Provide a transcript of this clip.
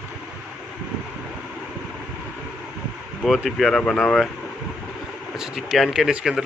बहुत ही प्यारा बना हुआ है। अच्छा जी, can can इसके अंदर।